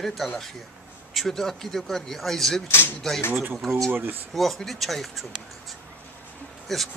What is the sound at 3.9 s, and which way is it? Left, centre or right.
Speech, right.